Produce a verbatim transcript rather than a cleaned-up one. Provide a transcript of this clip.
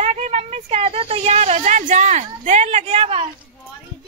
गई मम्मी से कह दो तैयार हो जा, जा देर लग गया बा।